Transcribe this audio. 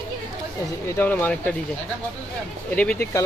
এই যে এটা হলো আরেকটা ডিজাইন, এর ভিত্তিক কালার।